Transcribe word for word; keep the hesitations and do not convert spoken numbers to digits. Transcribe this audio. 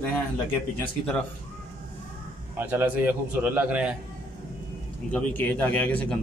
रहे हैं लगे पिजन्स की तरफ। माशाल्लाह से ये खूबसूरत लग रहे हैं। इनका भी केज आ गया किसी।